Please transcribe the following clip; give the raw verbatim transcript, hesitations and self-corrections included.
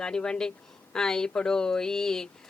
కానివ్వండి, ఇప్పుడు ఈ.